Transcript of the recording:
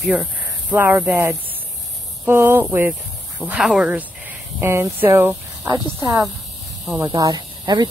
Your flower beds full with flowers. And so I just have, oh my God, everything.